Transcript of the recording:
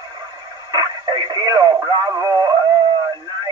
Kilo Bravo.